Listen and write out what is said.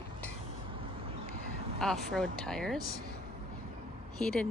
Off-road tires, heated